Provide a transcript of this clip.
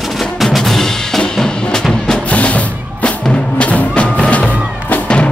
(no speech)